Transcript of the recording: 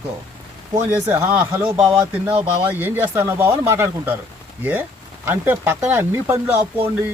Phone చేస్తే hello బావా, తిన్నావా బావా, ఏం చేస్తానో బావా అని మాట్లాడుకుంటారు. ఏ అంటే పక్కన అన్ని పనులు ఆపుకోండి.